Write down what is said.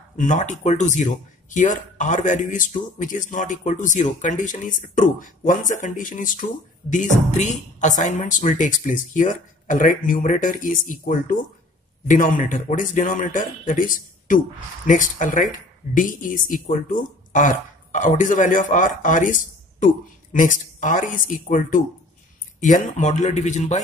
not equal to 0. Here r value is 2, which is not equal to 0. Condition is true. Once the condition is true, these three assignments will take place. Here I'll write numerator is equal to denominator. What is denominator? That is 2. Next I'll write d is equal to r. What is the value of r? R is 2. Next r is equal to n modular division by